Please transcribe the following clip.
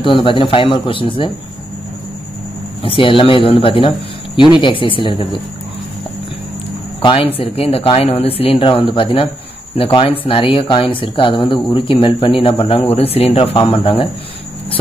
வந்து பார்த்தீங்கன்னா 5 mark questions எல்லாமே இது வந்து பார்த்தீங்கன்னா யூனிட் எக்ஸசைஸில் இருக்குது. காயின்ஸ் இருக்குது. இந்த காயினை வந்து சிலிண்டராக வந்து பார்த்தீங்கன்னா இந்த காயின்ஸ் நிறைய காயின்ஸ் இருக்குது. அதை வந்து உருக்கி மெல்ட் பண்ணி என்ன பண்ணுறாங்க, ஒரு சிலிண்டராக ஃபார்ம் பண்ணுறாங்க.